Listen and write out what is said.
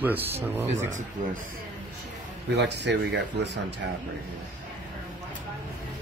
Bliss. I love that. Physics of bliss. We like to say we got bliss on tap right here.